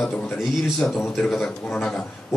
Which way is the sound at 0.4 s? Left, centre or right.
Centre.